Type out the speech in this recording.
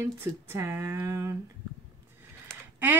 To town.